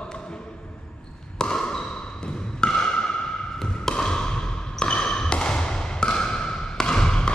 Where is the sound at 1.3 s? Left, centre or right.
Left.